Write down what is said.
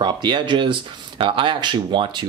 Crop the edges. I actually want to